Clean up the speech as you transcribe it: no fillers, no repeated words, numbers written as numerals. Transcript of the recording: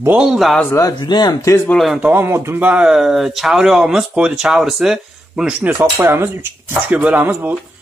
Bo'ldi azizlar, juda ham tez bo'ladigan taom. Dumba chavriyog'imiz, qo'yni chavrisi. Buni shunday solib qo'yamiz, 3 ga bo'lamiz. Bu.